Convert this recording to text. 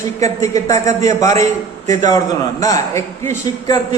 শিক্ষার্থীকে টাকা দিয়ে বাড়িতে যাওয়ার জন্য না, একটি শিক্ষার্থী।